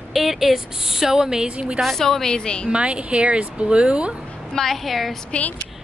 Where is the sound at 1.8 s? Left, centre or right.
Centre.